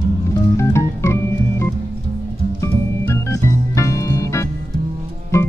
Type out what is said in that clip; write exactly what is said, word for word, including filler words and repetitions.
(no speech)